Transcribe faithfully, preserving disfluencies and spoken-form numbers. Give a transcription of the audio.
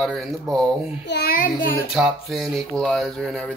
In the bowl, Yeah, using the top fin equalizer and everything.